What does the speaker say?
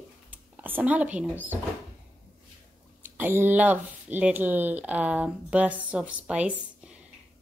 Some jalapenos. I love little bursts of spice.